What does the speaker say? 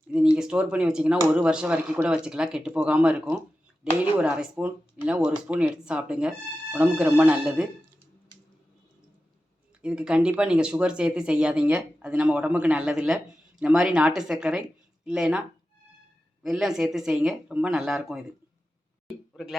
இது நீங்கள் ஸ்டோர் பண்ணி வச்சிங்கன்னா ஒரு வருஷம் வரைக்கும் கூட வச்சுக்கலாம், கெட்டு போகாமல் இருக்கும். டெய்லி ஒரு அரை ஸ்பூன் இல்லை ஒரு ஸ்பூன் எடுத்து சாப்பிடுங்க, உடம்புக்கு ரொம்ப நல்லது. இதுக்கு கண்டிப்பாக நீங்கள் சுகர் சேர்த்து செய்யாதீங்க, அது நம்ம உடம்புக்கு நல்லதில்லை. இந்த மாதிரி நாட்டு சர்க்கரை இல்லைன்னா வெல்லம் சேர்த்து செய்யுங்க, ரொம்ப நல்லாயிருக்கும். இது ஒரு கிளாஸ்.